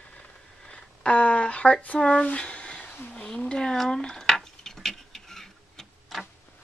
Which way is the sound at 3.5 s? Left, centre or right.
Centre.